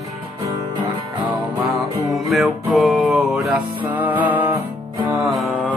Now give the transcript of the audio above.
Acalma o meu coração.